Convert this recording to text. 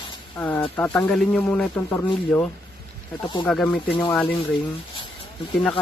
Tatanggalin nyo muna itong tornilyo. Ito po gagamitin yung allen ring. Yung pinaka